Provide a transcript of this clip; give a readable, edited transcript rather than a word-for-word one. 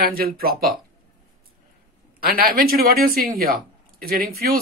Proper. And eventually what you're seeing here is getting fused.